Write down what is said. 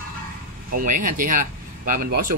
Hùng Nguyễn anh chị ha. Và mình bổ sung.